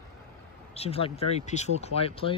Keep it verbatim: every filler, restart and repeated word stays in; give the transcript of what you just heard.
Seems like a very peaceful, quiet place.